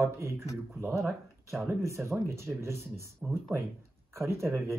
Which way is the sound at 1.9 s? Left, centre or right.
Right.